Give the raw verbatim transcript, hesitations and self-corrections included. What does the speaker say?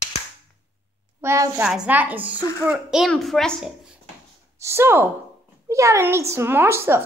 Wow, guys, that is super impressive. So, we gotta need some more stuff.